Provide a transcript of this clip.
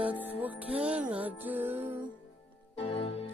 What can I do?